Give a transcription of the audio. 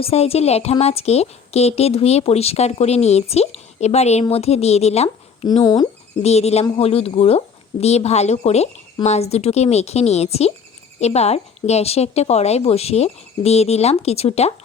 সাইজের ল্যাঠা মাছকে কেটে ধুয়ে পরিষ্কার করে নিয়েছি। এবার এর মধ্যে দিয়ে দিলাম নুন, দিয়ে দিলাম হলুদ গুঁড়ো, দিয়ে ভালো করে মাছ দুটোকে মেখে নিয়েছি। এবার গ্যাসে একটা কড়াই বসিয়ে দিয়ে দিলাম কিছুটা।